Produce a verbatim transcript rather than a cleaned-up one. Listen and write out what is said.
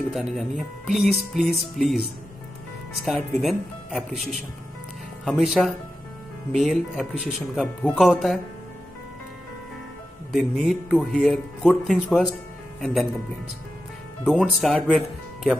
बताने जानी है, please please please start with an appreciation. हमेशा मेल एप्रिसिएशन का भूखा होता है। They need to hear good things first and then complaints. Don't start with कि।